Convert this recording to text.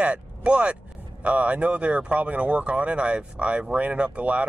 But I know they're probably going to work on it. I've ran it up the ladder.